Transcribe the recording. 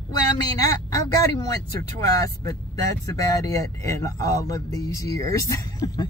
Well, I mean, I've got him once or twice, but that's about it in all of these years.